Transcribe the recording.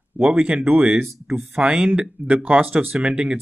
What we can do is to find the cost of cementing.